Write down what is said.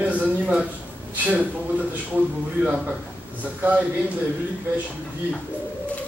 Mene zanima, če to boste težko odgovorili, ampak zakaj vem, da je veliko več ljudi.